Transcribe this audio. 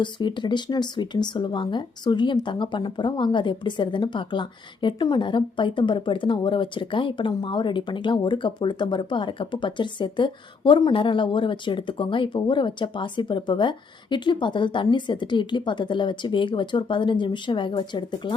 Sweet traditional ஸ்வீட்டுன்னு சொல்லுவாங்க. சுழியம் தாங்க பண்ண போகிறோம். வாங்க அதை எப்படி செய்கிறதுன்னு பார்க்கலாம். 8 மணி நேரம் பைத்தம்பருப்பு எடுத்து நான் ஊற வச்சுருக்கேன். இப்போ நம்ம மாவு ரெடி பண்ணிக்கலாம். 1 கப் உளுத்தம்பருப்பு, 1/2 கப்பு பச்சரிசி சேர்த்து 1 மணி நேரம் நல்லா ஊற வச்சு எடுத்துக்கோங்க. இப்போ ஊற வச்ச பாசி பருப்பை இட்லி பாத்திரத்தில் தண்ணி சேர்த்துட்டு இட்லி பாத்திரத்தில் வச்சு வேக வச்சு ஒரு 15 நிமிஷம் வேக வச்சு எடுத்துக்கலாம்.